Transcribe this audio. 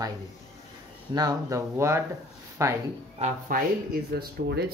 File. Now the word file, a file is a storage.